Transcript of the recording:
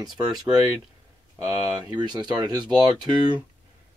First grade. He recently started his vlog too.